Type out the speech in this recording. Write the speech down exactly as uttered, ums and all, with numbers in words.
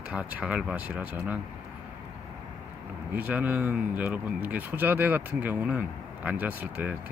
다 자갈밭이라 저는 의자는 여러분, 이게 소자대 같은 경우는 앉았을 때.